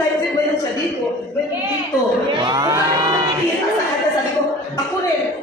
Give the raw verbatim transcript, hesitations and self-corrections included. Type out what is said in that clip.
Live stream, mayroon siya dito, mayroon dito. Wow. Nakikita sa kanya, sabi ko, ako rin.